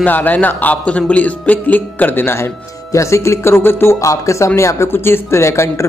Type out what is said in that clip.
आ रहा है ना, आपको सिंपली इस पर क्लिक कर देना है। जैसे ही क्लिक करोगे तो आपके सामने यहाँ पे कुछ इस तरह का।